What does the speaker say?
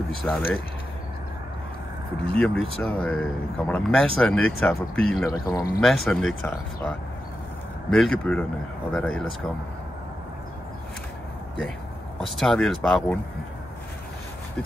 Vi slappe af. Fordi lige om lidt, så kommer der masser af nektar fra bilen, og der kommer masser af nektar fra mælkebøtterne, og hvad der ellers kommer. Ja, og så tager vi ellers bare runden. Det